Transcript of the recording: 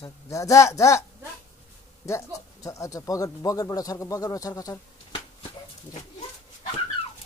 जा जा जा जा। अच्छा, बकेटबाट छर्क, बकेटबाट छर्क, छर्क।